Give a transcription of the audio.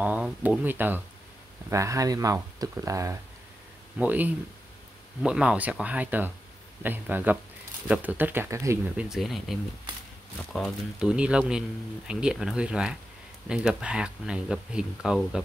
40 tờ và 20 màu, tức là mỗi mỗi màu sẽ có 2 tờ. Đây, và gập gập từ tất cả các hình ở bên dưới này. Đây, mình nó có túi ni lông nên ánh điện và nó hơi lóa. Đây, gập hạc này, gập hình cầu, gập.